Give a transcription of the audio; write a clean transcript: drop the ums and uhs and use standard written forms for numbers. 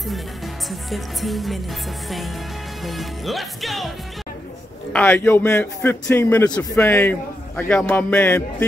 Listening to 15 Minutes of Fame Radio. Let's go! All right, yo, man, 15 Minutes of Fame. I got my man.